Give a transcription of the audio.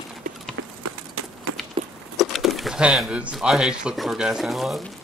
Man, I hate looking for a gas analyzer.